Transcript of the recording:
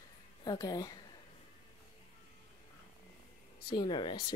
Okay. See you in the rest.